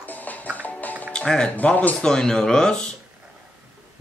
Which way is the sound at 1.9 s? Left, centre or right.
Centre.